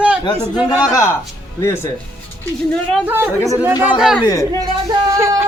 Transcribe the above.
তো দুজন মাখা লিয়েছে। কৃষ্ণ রাধা। কৃষ্ণ রাধা, কৃষ্ণ রাধা।